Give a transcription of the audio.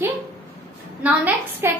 Okay, now next.